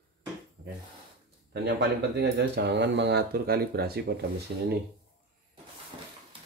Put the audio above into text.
Oke. Dan yang paling penting adalah jangan mengatur kalibrasi pada mesin ini.